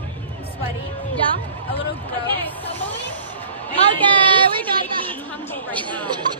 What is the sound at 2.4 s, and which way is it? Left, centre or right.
Hubbub, centre.